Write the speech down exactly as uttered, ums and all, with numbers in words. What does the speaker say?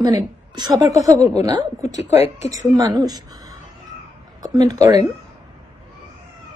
মানে সবার কথা বলবো না, গুটি কয়েক কিছু মানুষ কমেন্ট করেন।